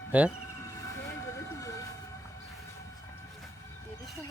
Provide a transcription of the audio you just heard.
হ্যাঁ।